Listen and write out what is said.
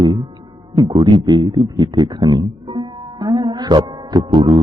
গরিবের ভিটেখানি। সপ্তপুরুষ।